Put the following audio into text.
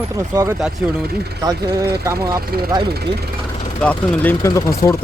मित्रांनो, स्वागत आहे आजच्या व्हिडिओमध्ये. कालचे कामं आपले राहिले होते, तर आपण लिंकनचं पण सोडतो.